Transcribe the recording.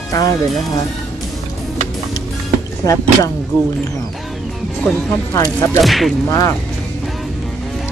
ใต้เลยนะคะ crab rangoon ค่ะ คนชอบทาน crab rangoon มาก